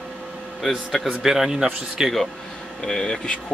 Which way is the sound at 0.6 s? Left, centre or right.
Centre.